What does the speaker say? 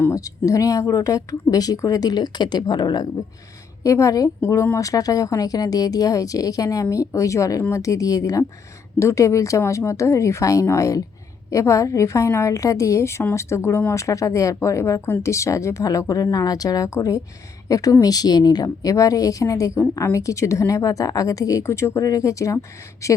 চামচ। ধনিয়া গুঁড়োটা একটু বেশি করে দিলে খেতে ভালো লাগবে। এবারে গুঁড়ো মশলাটা যখন এখানে দিয়ে দেওয়া হয়েছে, এখানে আমি ওই জলের মধ্যে দিয়ে দিলাম 2 টেবিল চামচ মতো রিফাইন অয়েল। এবার রিফাইন অয়েলটা দিয়ে সমস্ত গুঁড়ো মশলাটা দেওয়ার পর এবার খুন্তির সাহায্যে ভালো করে নাড়াচাড়া করে একটু মিশিয়ে নিলাম। এবারে এখানে দেখুন, আমি কিছু ধনে পাতা আগে থেকেই কুচো করে রেখেছিলাম, সে।